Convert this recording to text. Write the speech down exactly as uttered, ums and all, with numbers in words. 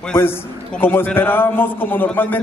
Pues como esperábamos, como normalmente.